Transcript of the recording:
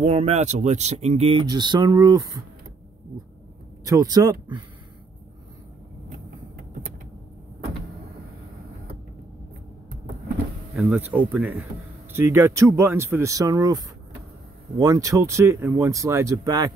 Warm out, so let's engage the sunroof. Tilts up. And let's open it. So you got two buttons for the sunroof. One tilts it and one slides it back.